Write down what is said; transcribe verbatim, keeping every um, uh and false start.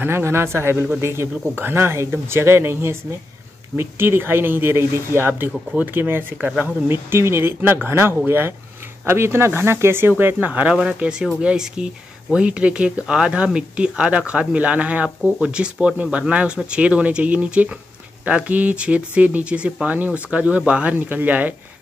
घना घना सा है बिल्कुल, देखिए बिल्कुल घना है एकदम, जगह नहीं है इसमें, मिट्टी दिखाई नहीं दे रही। देखिए आप देखो, खोद के मैं ऐसे कर रहा हूँ तो मिट्टी भी नहीं रही, इतना घना हो गया है। अभी इतना घना कैसे हो गया, इतना हरा भरा कैसे हो गया, इसकी वही ट्रिक है, आधा मिट्टी आधा खाद मिलाना है आपको। और जिस पॉट में भरना है उसमें छेद होने चाहिए नीचे, ताकि छेद से नीचे से पानी उसका जो है बाहर निकल जाए।